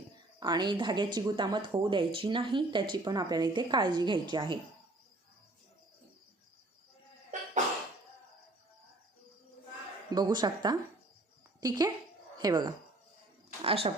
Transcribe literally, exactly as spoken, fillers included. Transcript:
आणि धाग्याची गुतामत होऊ द्यायची नाही, त्याची पण आपल्याला इथे काळजी घ्यायची आहे. बघू शकता, ठीक आहे. हे बघा अशा.